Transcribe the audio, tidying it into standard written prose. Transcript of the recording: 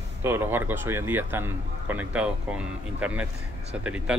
Todos los barcos hoy en día están conectados con internet satelital.